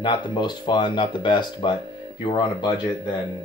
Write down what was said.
Not the most fun, not the best, but if you were on a budget, then